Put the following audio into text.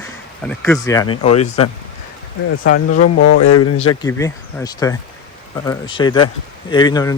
Hani kız yani, o yüzden. Sanırım o evlenecek gibi işte şeyde evin önünde.